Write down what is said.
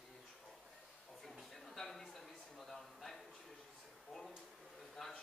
Riječ o filmu. Svejedno da li mi sad mislimo da on najveći režiser, polu znači.